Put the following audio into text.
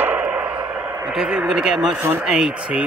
I don't think we're going to get much on 80,